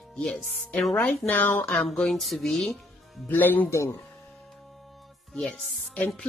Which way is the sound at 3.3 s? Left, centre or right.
Left.